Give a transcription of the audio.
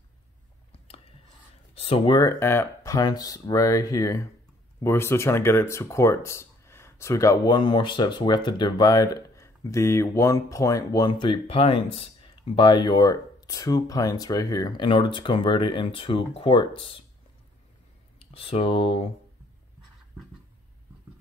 So we're at pints right here, but we're still trying to get it to quarts. So we got one more step. So we have to divide the 1.13 pints by your 2 pints right here in order to convert it into quarts. So